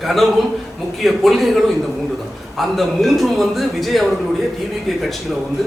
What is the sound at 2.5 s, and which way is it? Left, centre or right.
A man's voice, centre.